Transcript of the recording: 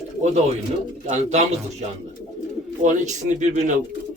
O da oyunlu. Yani damızlık yandı. Onun ikisini birbirine.